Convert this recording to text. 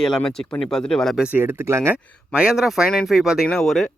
எல்லாமே செக் பண்ணி பார்த்துட்டு விலை பேசி எடுத்துக்கலாங்க. மகேந்திரா 595 பார்த்தீங்கன்னா ஒரு